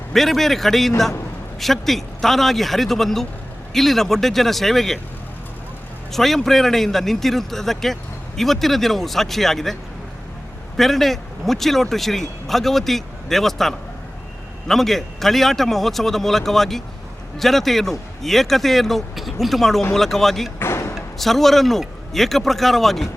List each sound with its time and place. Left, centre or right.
0.1 s speech: centre
6.1 s speech: centre
10.8 s speech: centre
20.6 s a sound: left
20.9 s speech: centre